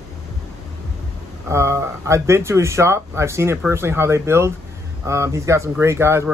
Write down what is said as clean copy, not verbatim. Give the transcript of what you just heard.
I've been to his shop. I've seen it personally how they build. He's got some great guys working.